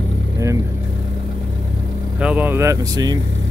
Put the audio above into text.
And held onto that machine.